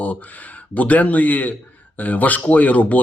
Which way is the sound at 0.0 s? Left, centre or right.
Left.